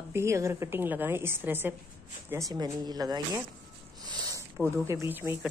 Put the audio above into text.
अब भी अगर कटिंग लगाएं इस तरह से, जैसे मैंने ये लगाई है, पौधों के बीच में ही।